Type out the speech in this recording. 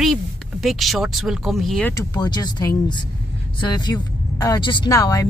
Big shots will come here to purchase things. So if you just now I